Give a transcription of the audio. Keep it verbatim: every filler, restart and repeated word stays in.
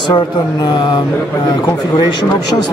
Certain um, uh, configuration options.